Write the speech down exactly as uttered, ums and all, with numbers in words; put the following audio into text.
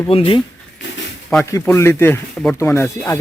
পুঞ্জি পাখি পল্লীতে বর্তমানে আছি। আগে।